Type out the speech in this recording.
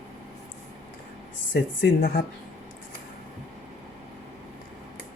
เสร็จสิ้นนะครับ